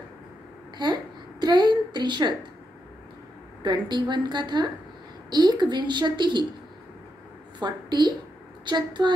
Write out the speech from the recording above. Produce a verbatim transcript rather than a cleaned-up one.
है त्रयत्रिंशत्, twenty one का था। एक विंशति फोर्टी, चत्वारि।